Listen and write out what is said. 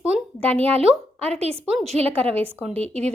Spoon ధనియాలు, అర tea spoon జీలకర్ర వేసుకోండి. ఇవి.